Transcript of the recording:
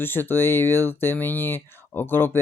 Твоє явив ти мені, окропи.